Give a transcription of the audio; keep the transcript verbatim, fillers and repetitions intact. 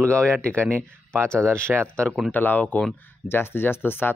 पुलगाव या ठिकाणी पाच हजार शहात्तर क्विंटल आवक होऊन जास्तीत जास्त सात.